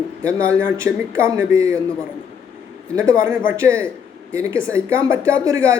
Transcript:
എന്നാൽ ഞാൻ ക്ഷമിക്കാം നബിയെ എന്ന് പറഞ്ഞു. എന്നിട്ട് പറഞ്ഞു, പക്ഷേ എനിക്ക് സഹിക്കാൻ പറ്റാത്തൊരു കാര്യം.